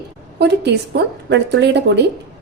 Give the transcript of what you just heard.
1 teaspoon വെളുത്തുള്ളിയുടെ പൊടി.